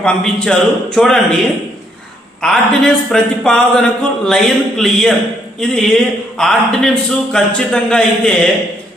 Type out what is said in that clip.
పంపించారు. చూడండి, ordinance ప్రతిపాదనకు line clear. ఇది ఆర్డినెన్స్ ఖచ్చితంగా అయితే.